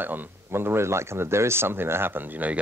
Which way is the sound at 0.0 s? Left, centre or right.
Right.